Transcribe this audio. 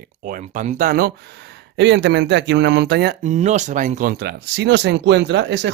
o en pantano, evidentemente aquí en una montaña no se va a encontrar. Si no se encuentra, ese